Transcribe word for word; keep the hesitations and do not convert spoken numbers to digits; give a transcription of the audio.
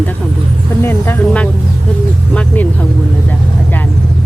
แต่ข้างบน เพิ่นเน้นแต่ เพิ่นมัก ข้างบน เพิ่นมักเน้นข้างบนนะจ๊ะอาจารย์